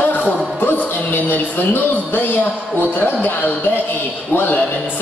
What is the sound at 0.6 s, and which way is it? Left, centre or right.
A man's voice, left.